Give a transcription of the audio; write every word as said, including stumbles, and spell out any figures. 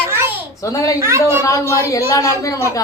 சொந்தங்களே, இந்த ஒரு நாள் மாதிரி எல்லா நாளுமே நம்மளுக்கு.